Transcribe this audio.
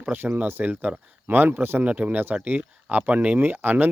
प्रसन्न असेल तर. मन प्रसन्न ठेवण्यासाठी आपण नेहमी आनंद.